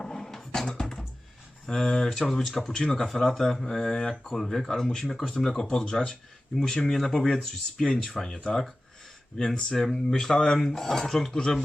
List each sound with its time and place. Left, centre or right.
0.0 s dishes: centre
1.6 s speech: centre
3.1 s speech: centre
5.8 s speech: left
6.6 s speech: centre
9.7 s speech: centre